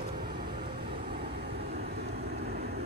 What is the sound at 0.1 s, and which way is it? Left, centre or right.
Vehicle, right.